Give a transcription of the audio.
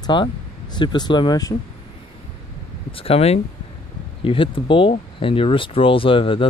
Time, super slow motion. It's coming. You hit the ball and your wrist rolls over.